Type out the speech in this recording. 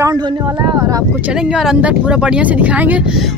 Round होने वाला है और आपको चलेंगे और अंदर पूरा बढ़िया से दिखाएंगे।